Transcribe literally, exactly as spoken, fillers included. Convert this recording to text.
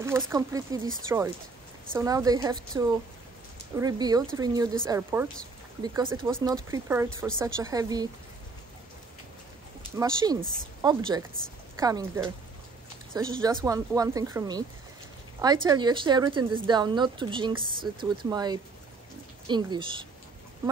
It was completely destroyed. So now they have to rebuild, renew this airport, because it was not prepared for such a heavy machines, objects coming there. So it's just one, one thing from me. I tell you, actually I written this down not to jinx it with my English.